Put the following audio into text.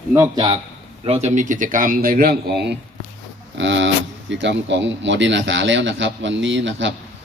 นอกจากเราจะมีกิจกรรมในเรื่องของ กิจกรรมของหมอดินอาสาแล้วนะครับ วันนี้นะครับ